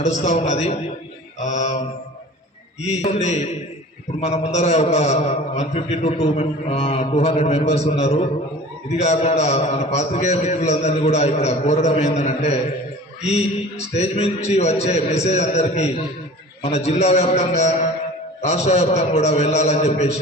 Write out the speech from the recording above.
నడుస్తూ ఉన్నది. ఈ నుండి ఇప్పుడు మన ముందర ఒక 150 to 200 members ఉన్నారు. ఇది కాకుండా మన పాత్రికేయ మిత్రులందరినీ కూడా ఇక్కడ కోరడం ఏంటంటే, ఈ స్టేజ్ నుంచి వచ్చే మెసేజ్ అందరికీ మన జిల్లా వ్యాప్తంగా, రాష్ట్ర వ్యాప్తంగా కూడా వెళ్ళాలని చెప్పేసి.